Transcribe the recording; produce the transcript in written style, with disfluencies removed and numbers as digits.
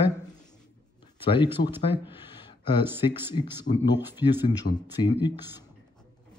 2x hoch 2, 6x und noch 4 sind schon 10x.